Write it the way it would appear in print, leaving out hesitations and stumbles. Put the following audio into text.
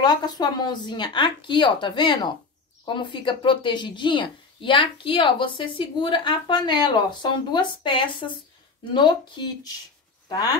Coloca a sua mãozinha aqui, ó, tá vendo, ó? Como fica protegidinha. E aqui, ó, você segura a panela, ó. São duas peças no kit, tá?